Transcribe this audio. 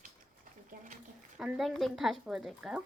이게 한 개. 안댕댕 다시 보여드릴까요?